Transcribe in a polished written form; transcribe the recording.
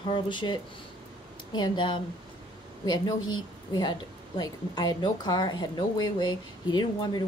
Horrible shit. And we had no heat. We had, like, I had no car. I had no way. He didn't want me to.